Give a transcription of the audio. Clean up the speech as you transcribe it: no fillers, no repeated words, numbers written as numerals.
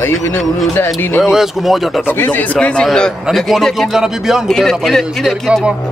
Hivi ni nini? Wewe siku moja tutakuja kupitana na wewe. Na nikuona ukiongea na bibi yangu tena pale. Ile kitu.